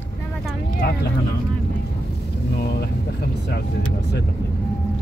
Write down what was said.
لما تعملي بعت لهنا انه رح نتاخر نص ساعة زيادة، بس تقريبا.